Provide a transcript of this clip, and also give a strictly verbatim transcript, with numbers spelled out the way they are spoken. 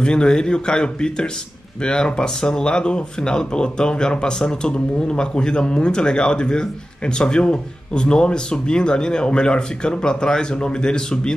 Vindo ele e o Kyle Peters, vieram passando lá do final do pelotão, vieram passando todo mundo, uma corrida muito legal de ver. A gente só viu os nomes subindo ali, né? Ou melhor, ficando para trás e o nome deles subindo.